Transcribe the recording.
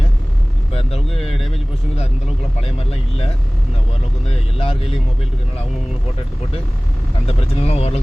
இப்போ அந்த அளவுக்கு டேமேஜ் போஸ்ட்டுங்கிறது அந்த அளவுக்குலாம் பழைய மாதிரிலாம் இல்லை. இந்த ஓரளவுக்கு வந்து எல்லார் கையிலையும் மொபைல் இருக்கிறனால அவங்கவுங்களும் ஃபோட்டோ எடுத்து போட்டு அந்த பிரச்சனைலாம் ஓரளவுக்கு.